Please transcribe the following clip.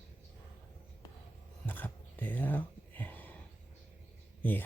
นะครับเดี๋ยว นี่